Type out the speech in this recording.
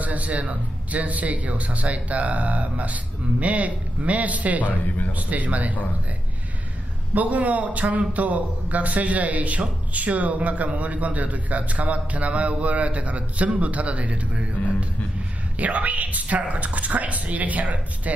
先生の全盛期を支えた、まあ、名ステージマネージャーで、僕もちゃんと学生時代しょっちゅう音楽会潜り込んでる時から捕まって名前を覚えられてから全部タダで入れてくれるようになって、「イロビっつったらこっち来いっつって入れてやるっつって。